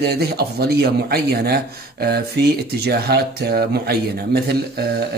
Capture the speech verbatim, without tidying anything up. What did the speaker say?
لديه أفضلية معينة في اتجاهات معينة، مثل.